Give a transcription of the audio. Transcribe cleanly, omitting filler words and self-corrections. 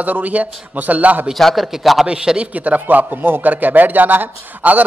ज़रूरी है। मुसल्लाह बिछा कर के काबे शरीफ की तरफ को आपको मुँह करके बैठ जाना है। अगर